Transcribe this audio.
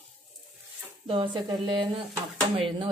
ദോശക്കല്ലേന്ന് അപ്പം എഴുന്ന്.